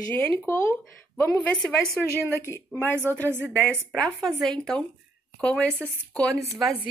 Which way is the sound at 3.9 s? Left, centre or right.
Centre.